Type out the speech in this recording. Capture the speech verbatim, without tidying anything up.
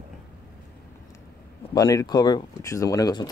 Bonnet cover, which is the one that goes on.